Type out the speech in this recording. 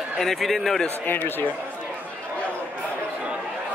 And if you didn't notice, Andrew's here.